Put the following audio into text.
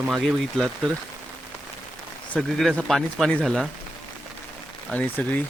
मागे बघितलात तर सगळीकडे असं पाणीच पाणी झाला आणि सगळी.